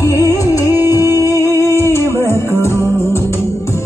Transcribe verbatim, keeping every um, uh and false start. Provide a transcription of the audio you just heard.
मैं करूं।